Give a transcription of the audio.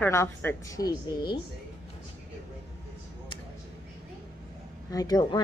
Turn off the TV. I don't want